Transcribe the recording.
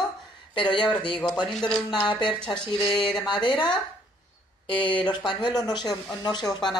Pero ya os digo, poniéndolo en una percha así de madera, los pañuelos no se os van a